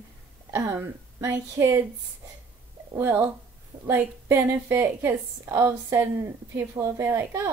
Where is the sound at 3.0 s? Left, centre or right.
Right.